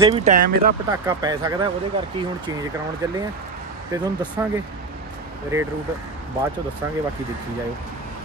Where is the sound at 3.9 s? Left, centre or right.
Centre.